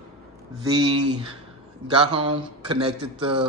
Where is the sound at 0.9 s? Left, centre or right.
Right.